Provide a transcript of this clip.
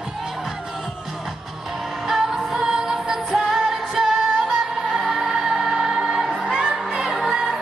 아무 소용없어. 잘해줘봐.